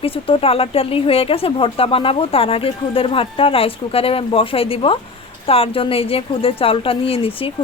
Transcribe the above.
কিছু তো টালাটালি হয়ে গেছে, ভর্তা বানাবো। তার আগে খুদের ভাতটা রাইস কুকারে বসাই দিব। তার জন্য এই যে খুদের চালটা নিয়ে নিচ্ছি।